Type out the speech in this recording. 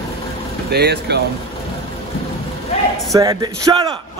The day has come. Sad day. Shut up!